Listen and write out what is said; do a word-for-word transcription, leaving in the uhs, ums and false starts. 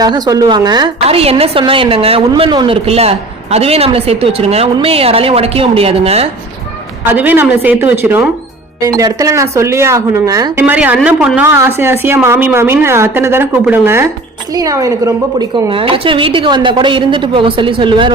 சொல்லுவாங்க. யாரு என்ன சொன்னா என்னங்க, உண்மைன்னு ஒண்ணு இருக்குல்ல, அதுவே நம்மளை சேர்த்து வச்சிருங்க. உண்மையை யாராலையும் உடைக்கவே முடியாதுங்க. அதுவே நம்மளை சேர்த்து வச்சிரும். இந்த இடத்துல நான் சொல்லியே ஆகணுங்க. இதே மாதிரி அண்ணன் பொண்ணும் ஆசை ஆசையா மாமி மாமின்னு அத்தனை தடவை கூப்பிடுங்க. அஸ்லி நான் எனக்கு ரொம்ப பிடிக்குங்க. ஏதாச்சும் வீட்டுக்கு வந்தா கூட இருந்துட்டு போக சொல்லி சொல்லுவேன்.